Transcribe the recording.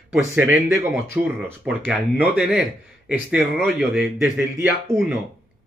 Pues se vende como churros, porque al no tener este rollo de desde el día 1.